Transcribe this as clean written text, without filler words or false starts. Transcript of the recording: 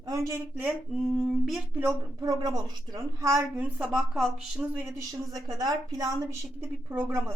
Öncelikle bir program oluşturun. Her gün sabah kalkışınız ve yatışınıza kadar planlı bir şekilde bir program.